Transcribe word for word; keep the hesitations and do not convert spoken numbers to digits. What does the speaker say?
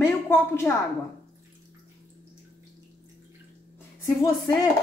Meio copo de água. Se você